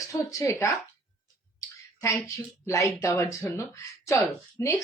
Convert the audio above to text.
হচ্ছে এটা। Thank you like দেওয়ার জন্য। চলো নেক্সট।